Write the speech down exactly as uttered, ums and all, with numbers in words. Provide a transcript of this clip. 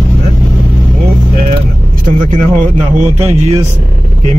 Né? É, estamos aqui na rua, na rua Antônio Dias, que